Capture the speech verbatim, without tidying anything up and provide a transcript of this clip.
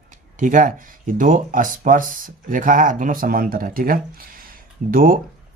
ठीक है। ये दो स्पर्श रेखा है, दोनों समांतर है, ठीक है। दो।